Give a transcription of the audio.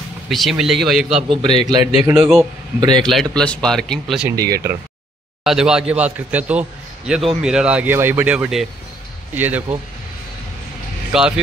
पीछे मिलेगी भाई एक तो आपको ब्रेक लाइट देखने को, brake light plus parking plus indicator. देखो आगे बात करते हैं तो ये दो मिरर आ गए भाई बड़े बड़े, ये देखो काफ़ी।